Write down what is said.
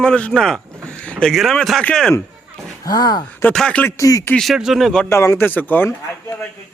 মানুষ না, এ গ্রামে থাকেন? হ্যাঁ। তো থাকলে কি কিসের জন্য ঘরটা ভাঙতেছে কন?